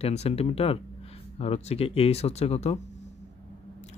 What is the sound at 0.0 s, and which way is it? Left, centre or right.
Speech, left.